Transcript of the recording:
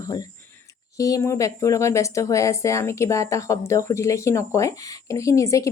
হ'ল। সি মোৰ বেগটোৰ লগত ব্যস্ত হৈ আছে। আমি কিবা এটা শব্দ সুধিলে সি নকয়, কিন্তু সি নিজে।